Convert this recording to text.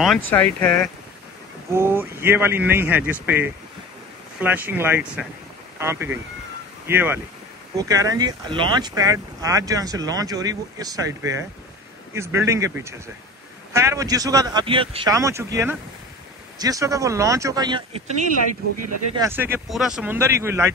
Launch site है वो ये वाली नहीं है जिस पे फ्लैशिंग लाइट्स हैं। कहाँ पे गई ये वाली? वो कह रहे हैं जी लॉन्च पैड आज जहाँ से लॉन्च हो रही वो इस साइड पे है, इस बिल्डिंग के पीछे से। खैर वो जिस वक्त, अब ये शाम हो चुकी है ना, जिस वक्त वो लॉन्च होगा यहाँ इतनी लाइट होगी, लगेगा ऐसे कि पूरा समुंदर ही कोई लाइट।